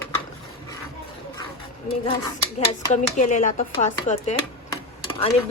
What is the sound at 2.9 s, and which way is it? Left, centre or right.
Speech, left.